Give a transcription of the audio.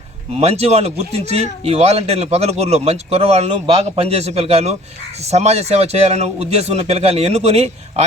మంచి వాళ్ళని గుర్తించి ఈ వాలంటీర్లను పొదలకూరులో మంచి కుర్రవాళ్ళను, బాగా పనిచేసే పిల్లకాయలు, సమాజ సేవ చేయాలన్న ఉద్దేశం ఉన్న పిల్లకాయలను ఎన్నుకొని.